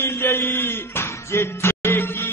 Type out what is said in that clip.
ल्याई जेठे की।